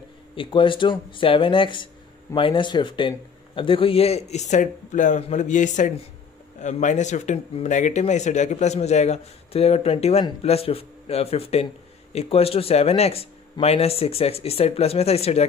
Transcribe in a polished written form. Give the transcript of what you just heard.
Equals to 7x minus 15। अब देखो ये इस साइड, मतलब ये इस side -15 negative में, इस साइड जाके प्लस में हो जाएगा, तो हो जाएगा 21 plus 15 equals to 7x minus 6x। इस साइड प्लस में था, इस साइड जाके।